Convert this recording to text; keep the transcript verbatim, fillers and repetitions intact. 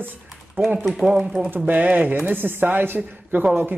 ponto com ponto b r. É nesse site que eu coloco.